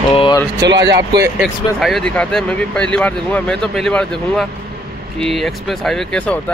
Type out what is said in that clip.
और चलो आज आपको एक्सप्रेस हाईवे दिखाते हैं। मैं भी पहली बार देखूंगा, मैं तो पहली बार देखूंगा कि एक्सप्रेस हाईवे कैसा होता है।